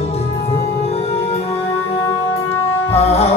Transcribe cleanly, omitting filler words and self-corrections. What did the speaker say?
Tình vui.